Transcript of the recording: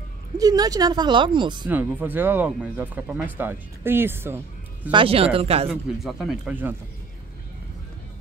De noite nada, faz logo, moço. Não, eu vou fazer ela logo, mas vai ficar pra mais tarde. Isso. Pra janta, no caso. Tranquilo, exatamente, pra janta.